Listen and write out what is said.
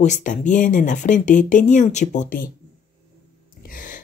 Pues también en la frente tenía un chipote.